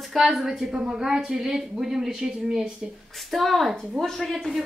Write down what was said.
Подсказывайте, помогайте, будем лечить вместе. Кстати, вот что я тебе.